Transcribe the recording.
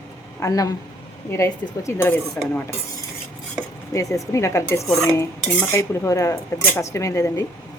అన్నం ఈ రైస్ తీసుకొచ్చి ఇందులో వేసేసాను అనమాట. వేసేసుకుని ఇలా కలిపేసుకోవడమే. నిమ్మకాయ పులిహోర పెద్ద కష్టమేం లేదండి.